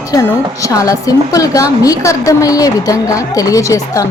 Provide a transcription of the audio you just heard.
చరిత్రను చాలా సింపుల్గా మీకు అర్థమయ్యే విధంగా తెలియజేస్తాను.